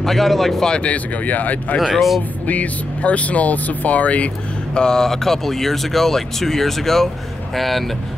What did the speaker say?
I got it like 5 days ago, yeah. I drove Lee's personal Safari a couple years ago, like 2 years ago, and